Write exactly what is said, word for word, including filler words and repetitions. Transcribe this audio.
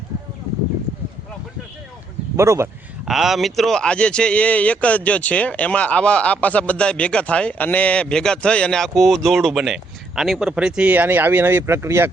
બરોબર. આ મિત્રો આજે છે એ એક જ છે, એમાં આવા આ પાછા બધા ભેગા થાય અને ભેગા થઈ અને આખું દોરડું બને. આની ઉપર ફરીથી આની આવી નવી પ્રક્રિયા.